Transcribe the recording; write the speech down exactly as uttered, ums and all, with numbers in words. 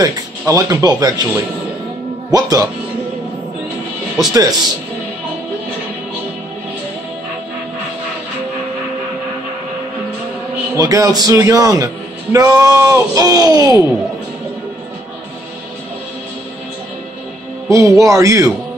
I like them both, actually. What the? What's this? Look out, Soo Yung! No! Oh! Who are you?